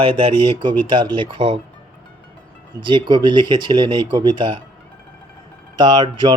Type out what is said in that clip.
দাঁড়িয়ে কবিতার লেখক, যে কবি লিখেছিলেন এই কবিতা, তার।